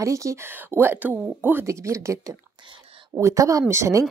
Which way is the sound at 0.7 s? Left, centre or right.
Right.